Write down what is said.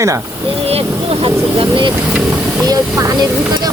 না। এই একটু হচ্ছে এই ওই পানির ভিতরে।